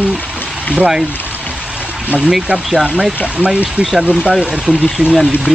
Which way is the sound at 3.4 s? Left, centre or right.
Right.